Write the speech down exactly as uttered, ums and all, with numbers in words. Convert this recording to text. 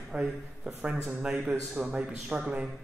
Pray for friends and neighbours who are maybe struggling.